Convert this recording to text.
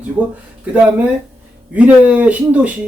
그리고 그 다음에 위례 신도시.